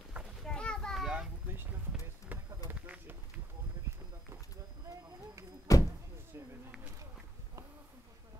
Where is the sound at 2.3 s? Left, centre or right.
Right.